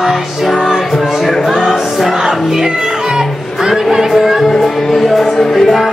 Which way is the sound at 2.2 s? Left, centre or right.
Centre.